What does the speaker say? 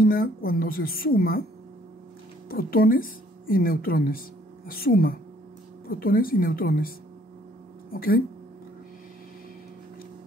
Cuando se suma protones y neutrones. La suma protones y neutrones. ¿Ok?